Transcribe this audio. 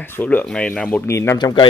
Số lượng này là 1.500 cây.